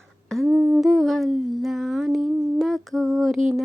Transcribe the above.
అందువల్ల నిన్న కోరిన.